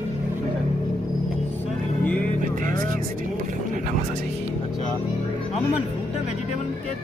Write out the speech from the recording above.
Sir ये जो है वो अच्छा। अमूमन फ्रूट है, वेजिटेबल के।